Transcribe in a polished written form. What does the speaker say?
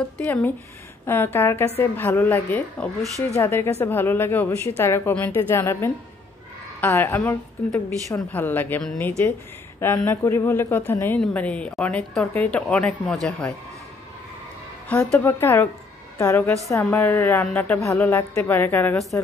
সত্যি আমি কার কাছে ভালো লাগে অবশ্যই, যাদের কাছে ভালো লাগে অবশ্যই তারা কমেন্টে জানাবেন। আর আমার কিন্তু ভীষণ ভালো লাগে, আমি নিজে রান্না করি বলে কথা নেই, মানে অনেক তরকারিটা অনেক মজা হয়। হয়তো বা কারো কারো কাছে আমার রান্নাটা ভালো লাগতে পারে, কারো কাছে।